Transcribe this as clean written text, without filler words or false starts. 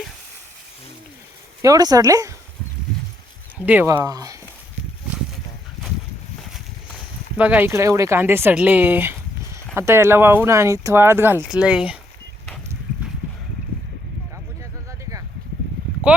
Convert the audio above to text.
एवढे सडले देवा. बघा इकडे एवढे कांदे सडले. आता याला वाळून आणि वाळत घातले. कोण?